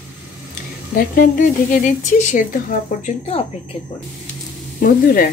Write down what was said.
ঢাকনা দিয়ে ঢেকে দিচ্ছি, সেদ্ধ হওয়া পর্যন্ত অপেক্ষা করুন। বন্ধুরা,